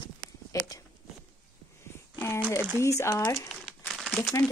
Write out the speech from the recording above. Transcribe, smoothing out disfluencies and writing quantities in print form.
it. And these are different.